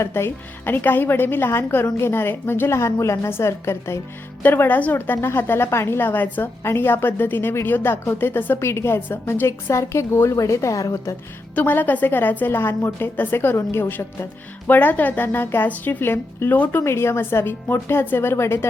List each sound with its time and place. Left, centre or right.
0.0 s a woman's voice: left
11.5 s a woman's voice: left